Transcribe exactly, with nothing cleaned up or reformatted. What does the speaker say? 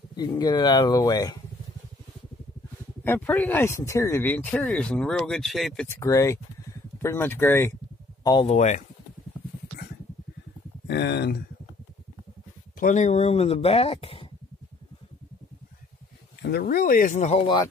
You can get it out of the way. And pretty nice interior. The interior is in real good shape. It's gray, pretty much gray all the way. And plenty of room in the back. And there really isn't a whole lot.